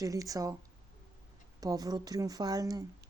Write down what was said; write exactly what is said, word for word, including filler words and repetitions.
Czyli co? Powrót triumfalny?